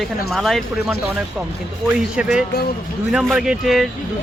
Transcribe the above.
এখানে মালাইয়ের পরিমাণটা অনেক কম, কিন্তু ওই হিসেবে 2 নম্বর গেটের।